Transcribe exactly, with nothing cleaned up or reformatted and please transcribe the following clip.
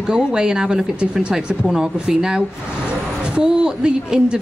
Go away and have a look at different types of pornography. Now, for the individual.